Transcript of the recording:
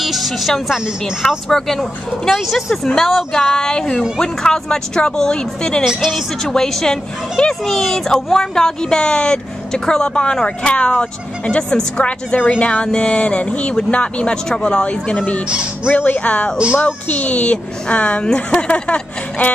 He's shown signs of being housebroken. You know, he's just this mellow guy who wouldn't cause much trouble. He'd fit in any situation. He just needs a warm doggy bed to curl up on or a couch and just some scratches every now and then, and he would not be much trouble at all. He's going to be really low-key.